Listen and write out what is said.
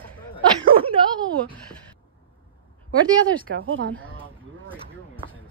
I don't know. Where'd the others go? Hold on. We were right here when we were saying.